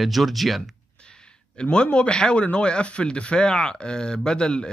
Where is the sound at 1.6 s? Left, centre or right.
Left.